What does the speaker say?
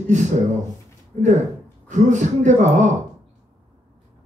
있어요. 근데 그 상대가